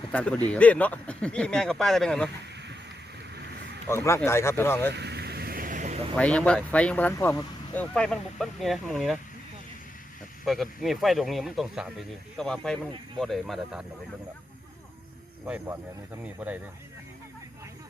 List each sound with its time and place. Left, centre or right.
0.1 s speech: centre
3.8 s speech: centre
4.9 s vehicle: right
6.1 s speech: centre
10.4 s speech: centre
15.4 s speech: centre